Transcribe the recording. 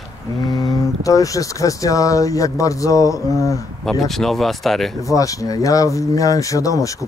To już jest kwestia, jak bardzo Ma być nowy, a stary. Właśnie, ja miałem świadomość.